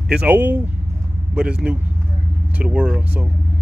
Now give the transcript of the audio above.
It's old, but it's new to the world. So.